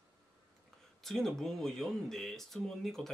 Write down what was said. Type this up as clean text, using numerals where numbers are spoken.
次の文を読んで質問に答。